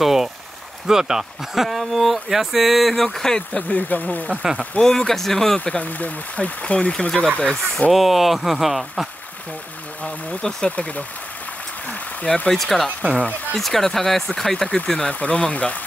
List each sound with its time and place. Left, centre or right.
0.0 s rain on surface: centre
0.8 s speech: centre
3.6 s speech: left
4.7 s speech: centre
5.6 s speech: left
7.9 s speech: centre
10.4 s speech: centre
12.4 s speech: centre
13.1 s speech: left
13.6 s speech: centre; by 15.8 s left